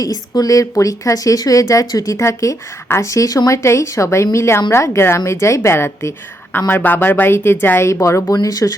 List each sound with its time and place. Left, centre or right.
0.0 s speech: left
6.7 s speech: left
7.9 s speech: left
8.3 s speech: left